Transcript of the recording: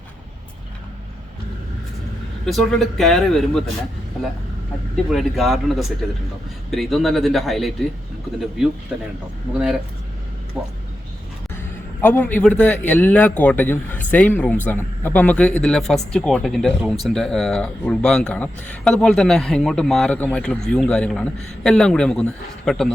റിസോർട്ടിലോട്ട് കയറി വരുമ്പോൾ തന്നെ നല്ല അടിപൊളിയായിട്ട് ഗാർഡനൊക്കെ സെറ്റ് ചെയ്തിട്ടുണ്ടാവും. പിന്നെ ഇതൊന്നല്ല ഇതിന്റെ ഹൈലൈറ്റ്, നമുക്കിതിന്റെ വ്യൂ തന്നെ ഉണ്ടാവും. നമുക്ക് നേരെ പോവാം. അപ്പം ഇവിടുത്തെ എല്ലാ കോട്ടേജും സെയിം റൂംസാണ്. അപ്പോൾ നമുക്ക് ഇതിലെ ഫസ്റ്റ് കോട്ടേജിന്റെ റൂംസിന്റെ ഉൾഭാഗം കാണാം. അതുപോലെ തന്നെ ഇങ്ങോട്ട് മാരകമായിട്ടുള്ള വ്യൂവും കാര്യങ്ങളാണ്. എല്ലാം കൂടി നമുക്കൊന്ന് പെട്ടെന്ന്.